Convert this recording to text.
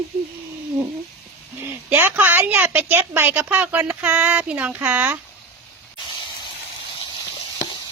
เดี๋ยวขออนุญาตไปเก็บใบกะเพราก่อนนะคะ พี่น้องคะ